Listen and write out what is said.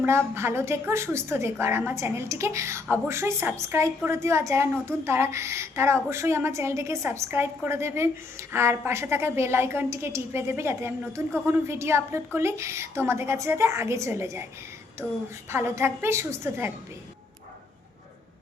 তোমরা ভালো থেকো, সুস্থ থেকো। আর আমার চ্যানেলটিকে অবশ্যই সাবস্ক্রাইব করে দিও। আর যারা নতুন তারা তারা অবশ্যই আমার চ্যানেলটিকে সাবস্ক্রাইব করে দেবে, আর পাশে থাকা বেল আইকনটিকে টিপে দেবে, যাতে আমি নতুন কখনো ভিডিও আপলোড করলে তোমাদের কাছে যাতে আগে চলে যায়। তো ভালো থাকবে, সুস্থ থাকবে।